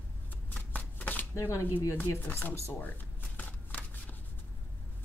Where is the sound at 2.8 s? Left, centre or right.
Left.